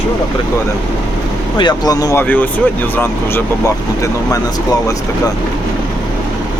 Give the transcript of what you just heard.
Вчора приходив. Ну, я планував його сьогодні зранку вже бабахнути, але в мене склалась така.